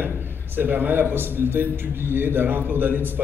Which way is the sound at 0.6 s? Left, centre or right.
Right.